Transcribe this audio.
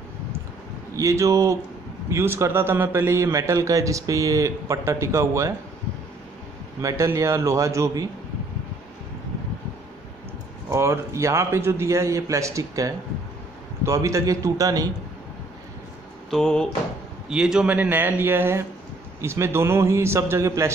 ये जो यूज़ करता था मैं पहले, ये मेटल का है जिस पे ये पट्टा टिका हुआ है, मेटल या लोहा जो भी। और यहाँ पे जो दिया है ये प्लास्टिक का है, तो अभी तक ये टूटा नहीं। तो ये जो मैंने नया लिया है इसमें दोनों ही सब जगह प्लास्टिक।